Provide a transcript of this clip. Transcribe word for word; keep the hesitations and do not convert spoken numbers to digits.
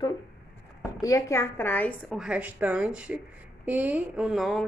E aqui atrás o restante e o nome.